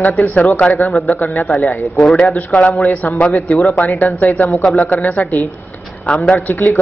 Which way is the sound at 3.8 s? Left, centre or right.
Left.